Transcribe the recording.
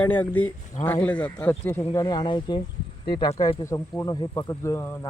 आणि अगदी टाकले जातात. कच्चे शेंगदाणे आणायचे, ते टाकायचे संपूर्ण हे पक.